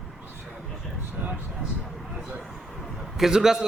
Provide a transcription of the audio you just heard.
খেজুর গাছ।